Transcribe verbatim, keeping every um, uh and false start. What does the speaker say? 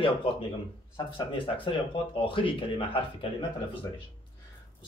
اوقات می‌گم، صد درصد نیست، اکثر اوقات آخری کلمه، حرف کلمه تلفظ نمی‌شه.